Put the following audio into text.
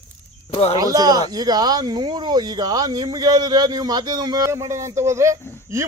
ಅಲ್ಲ, ಈಗ 100, ಈಗ ನಿಮ್ಗೆ ಹೇಳಿದ್ರೆ ನೀವು ಮಾಧ್ಯಮ ಮಾಡೋಣ ಅಂತ ಹೋದ್ರೆ ಈ.